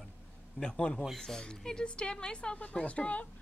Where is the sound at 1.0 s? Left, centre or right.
Centre.